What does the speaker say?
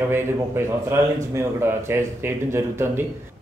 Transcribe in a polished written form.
25-30 సంవత్సరాల నుంచి మేము ఇక్కడ చేయడం జరుగుతుంది.